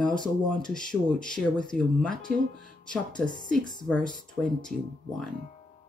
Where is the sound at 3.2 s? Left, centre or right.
Centre.